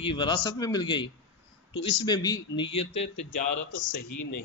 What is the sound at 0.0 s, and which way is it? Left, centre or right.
A man's voice, centre.